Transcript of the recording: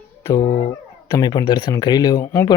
તો તમે પણ દર્શન કરી લો. હું પણ.